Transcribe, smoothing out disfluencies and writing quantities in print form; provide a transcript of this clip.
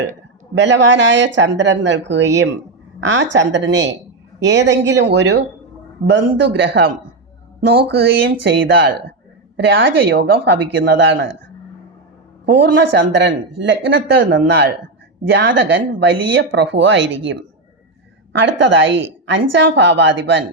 ബലവാനായ ചന്ദ്രൻ നിൽക്കുകയും ആ ചന്ദ്രനെ ഏതെങ്കിലും ഒരു ബന്ധുഗ്രഹം നോക്കുകയും ചെയ്താൽ രാജയോഗം ഭവിക്കുന്നതാണ്. പൂർണ്ണചന്ദ്രൻ ലഗ്നത്തിൽ നിന്നാൽ ജാതകൻ വലിയ പ്രഭുവായിരിക്കും. അടുത്തതായി അഞ്ചാം ഭാവാധിപൻ.